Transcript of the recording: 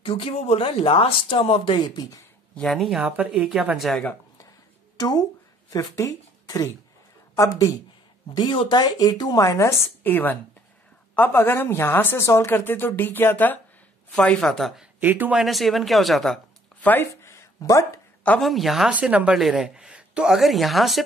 क्योंकि वो बोल रहा है last term of the AP, यानी यहां पर ए क्या बन जाएगा 253। अब डी होता है a2 minus a1। अब अगर हम यहां से सॉल्व करते तो डी क्या था 5 आता, a2 minus a1 क्या हो जाता 5। बट अब हम यहां से नंबर ले रहे हैं, तो अगर यहां से